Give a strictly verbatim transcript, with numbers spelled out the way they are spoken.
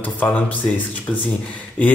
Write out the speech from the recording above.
Tô falando pra vocês que, tipo assim,